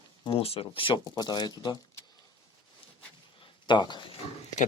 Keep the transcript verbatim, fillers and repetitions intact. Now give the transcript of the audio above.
Мусору. Все попадає туди. Так. Таке.